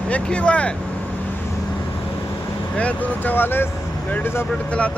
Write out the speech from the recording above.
एक ही हुआ है। ये 244 लेडीज ऑपरेटर चलाता।